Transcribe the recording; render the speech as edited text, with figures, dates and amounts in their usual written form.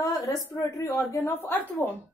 Respiratory organ of earthworm.